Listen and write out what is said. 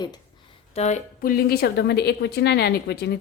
तर पुल्लिंगी शब्दामध्ये एकवचन आणि अनेकवचन.